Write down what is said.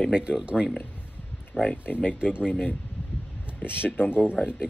They make the agreement, right? They make the agreement. If shit don't go right, they